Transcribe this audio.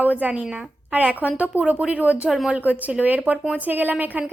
জানি না। আর এখন তো পুরোপুরি রোদ ঝলমল করছিল। এরপর পৌঁছে গেলাম এখানকার।